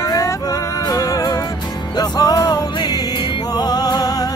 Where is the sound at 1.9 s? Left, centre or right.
Left.